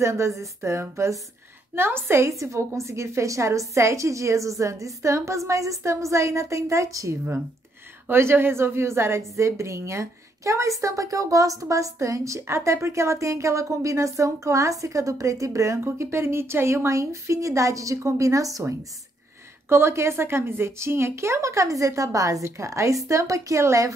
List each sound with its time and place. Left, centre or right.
0.0 s a woman's voice: right
8.1 s a woman's voice: right